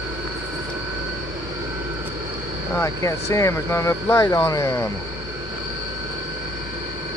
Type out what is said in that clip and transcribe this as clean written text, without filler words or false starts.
Oh, I can't see him. There's not enough light on him.